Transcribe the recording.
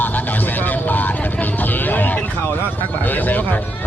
กันเอาใส่ในบาตร เป็นข้าวเนาะ ตักบาตรแล้วครับ